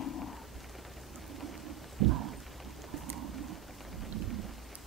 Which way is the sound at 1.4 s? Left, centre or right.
Right.